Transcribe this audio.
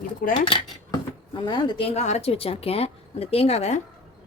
இது கூட நம்ம அந்த தேங்காய் அரைச்சி வச்சிருக்கேன். அந்த தேங்காவை.